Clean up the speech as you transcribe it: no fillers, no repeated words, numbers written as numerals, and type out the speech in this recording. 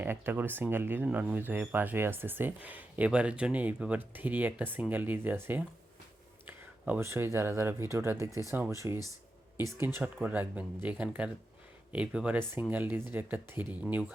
একটা করে single digit নন miss হয়ে পাশ হয়ে আসতেছে। এবারের জন্য এই পেপার 3 একটা সিঙ্গেল ডিজিট আছে। অবশ্যই যারা যারা ভিডিওটা দেখতেছেন অবশ্যই স্ক্রিনশট করে রাখবেন যে এখানকার এই পেপারের সিঙ্গেল ডিজিট একটা 3 নিউ।